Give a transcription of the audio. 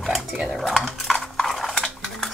Back together wrong.